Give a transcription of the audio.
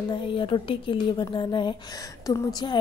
है या रोटी के लिए बनाना है तो मुझे।